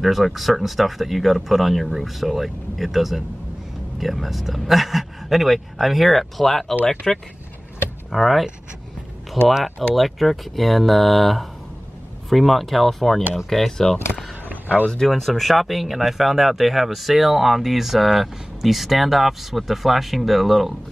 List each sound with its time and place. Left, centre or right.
0.0 s speech: centre
8.1 s speech: centre
14.5 s a sound: right
15.0 s speech: centre